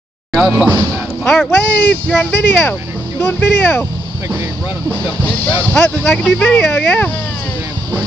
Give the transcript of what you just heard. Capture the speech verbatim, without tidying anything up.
I find that. All right, wave. You're on video. I'm doing video. Thinking ain't running stuff on Uh, I can do video, yeah.